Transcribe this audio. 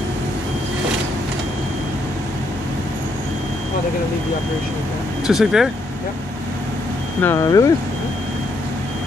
Oh, they're gonna leave the operation like that. Just like that? Yep. No, really? Mm-hmm.